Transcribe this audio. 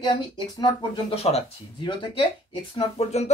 আমি x not পর্যন্ত সরাচ্ছি, 0 থেকে এক্স not পর্যন্ত।